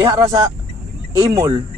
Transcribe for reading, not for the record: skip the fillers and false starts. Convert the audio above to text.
Diha ra sa Imol.